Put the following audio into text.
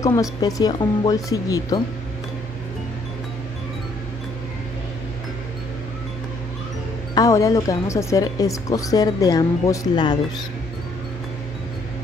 Como especie un bolsillito. Ahora lo que vamos a hacer es coser de ambos lados.